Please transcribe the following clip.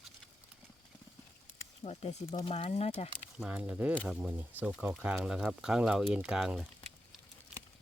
ว่าแต่สิบ่มานเนาะจ้ะ มานแล้วเด้อครับมื้อนี้โซกเข้าคางแล้วครับค้างเราเอ็นกลางเลย